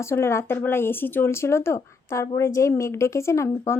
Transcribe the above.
আসলে রাতের বেলা এসি চলছিল তো, তারপরে যেই মেঘ ডেকেছে না, আমি।